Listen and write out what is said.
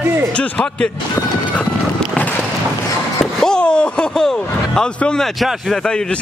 It. Just huck it. Oh! I was filming that trash because I thought you were just